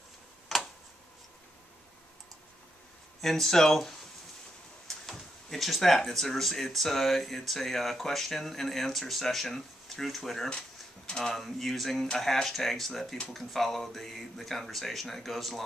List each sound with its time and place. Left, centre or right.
0.5 s tick: centre
3.2 s speech: centre
11.1 s speech: centre
11.3 s speech: centre